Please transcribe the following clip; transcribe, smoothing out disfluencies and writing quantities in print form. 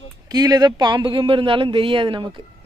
கீழே ஏதோ பாம்பு கிம்பு இருந்தாலும் தெரியாது நமக்கு.